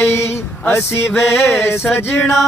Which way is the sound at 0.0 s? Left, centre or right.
Left.